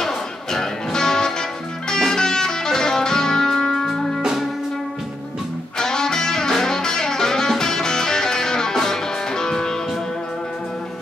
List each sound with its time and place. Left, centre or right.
0.0 s music: centre
4.2 s music: centre
5.8 s music: centre